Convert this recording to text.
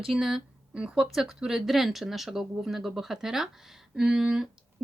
Rodziny chłopca, który dręczy naszego głównego bohatera.